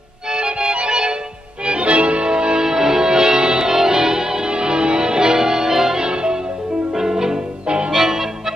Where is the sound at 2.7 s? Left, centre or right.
Centre.